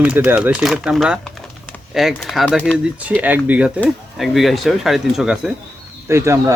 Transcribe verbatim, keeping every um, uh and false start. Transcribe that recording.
জমিতে দেওয়া যায়। সেক্ষেত্রে আমরা এক আধা কেজি দিচ্ছি এক বিঘাতে, এক বিঘা হিসাবে সাড়ে তিনশো গাছে। তো এটা আমরা।